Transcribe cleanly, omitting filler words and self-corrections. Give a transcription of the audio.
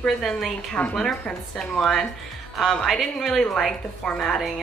Than the Kaplan or Princeton one. I didn't really like the formatting.